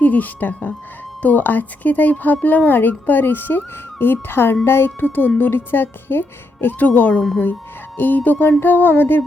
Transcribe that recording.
30 টাকা। তো আজকে তাই ভাবলাম আরেকবার এসে এই ঠান্ডা একটু তন্দুরি চা খেয়ে একটু গরম হই। এই দোকানটাও আমাদের।